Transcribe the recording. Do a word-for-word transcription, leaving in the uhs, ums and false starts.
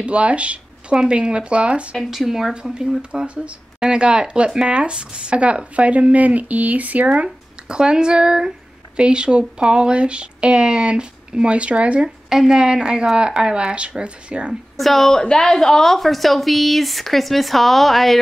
Blush, plumping lip gloss, and two more plumping lip glosses. And I got lip masks. I got vitamin E serum, cleanser, facial polish, and moisturizer. And then I got eyelash growth serum. So that is all for Sophie's Christmas haul. I